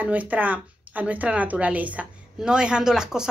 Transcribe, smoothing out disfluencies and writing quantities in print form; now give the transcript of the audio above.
Nuestra naturaleza, no dejando las cosas.